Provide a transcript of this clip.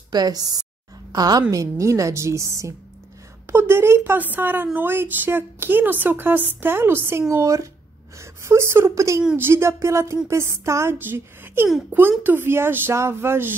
Pés. A menina disse: Poderei passar a noite aqui no seu castelo, senhor? Fui surpreendida pela tempestade enquanto viajava.